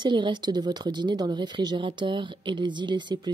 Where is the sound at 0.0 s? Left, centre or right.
Centre.